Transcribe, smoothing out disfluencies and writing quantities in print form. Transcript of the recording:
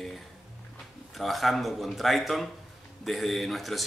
Trabajando con Triton desde nuestro